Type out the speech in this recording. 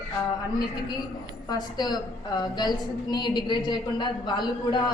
అన్నిటికీ first గర్ల్స్ని degrade చేయకుండా వాళ్ళు కూడా.